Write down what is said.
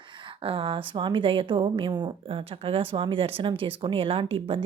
స్వామి దయతో మేము చక్కగా స్వామి దర్శనం చేసుకొని ఎలాంటి ఇబ్బంది.